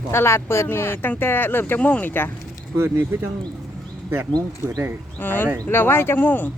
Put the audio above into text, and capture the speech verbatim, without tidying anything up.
ตลาดเปิดนี่ตั้งแต่เริ่มจักโมงนี่จ้ะ เปิดนี่คือจังแปดโมงเปิดได้ อืม ขายได้ แล้วไหว้จักโมง?